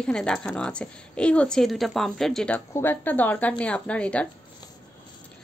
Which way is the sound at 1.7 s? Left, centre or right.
Centre.